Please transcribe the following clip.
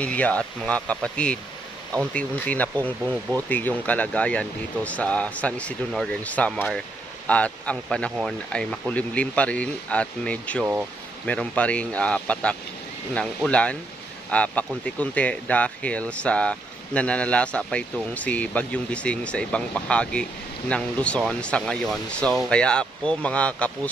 Pamilya at mga kapatid, unti-unti na pong bumubuti yung kalagayan dito sa San Isidro, Northern Samar, at ang panahon ay makulimlim pa rin at medyo meron pa ring patak ng ulan pakunti-kunti dahil sa nananalasa pa itong si Bagyong Bising sa ibang bahagi ng Luzon sa ngayon. So kaya po mga kapuso,